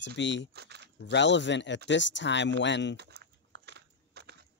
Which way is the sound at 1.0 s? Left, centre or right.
Left.